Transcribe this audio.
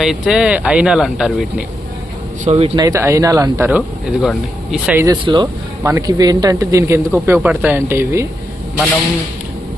అయితే ఐనాలు అంటారు వీటిని. సో వీటిని అయితే ఐనాలు అంటారు. ఇదిగోండి ఈ సైజెస్లో మనకి ఇవి ఏంటంటే దీనికి ఎందుకు ఉపయోగపడతాయంటే ఇవి మనం